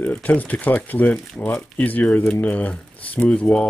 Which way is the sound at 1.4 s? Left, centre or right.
Left.